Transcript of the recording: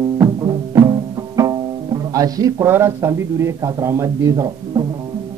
A si kɔrɔyara san 50 ye k'a sɔrɔ a ma den sɔrɔ.